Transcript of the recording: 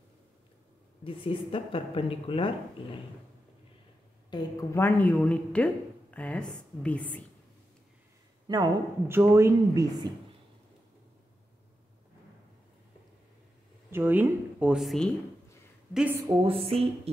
This is the perpendicular line. Take 1 unit as BC. Now join BC. Join OC. This OC